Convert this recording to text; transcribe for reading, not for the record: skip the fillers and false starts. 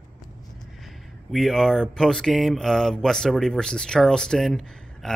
We are post-game of West Liberty versus Charleston.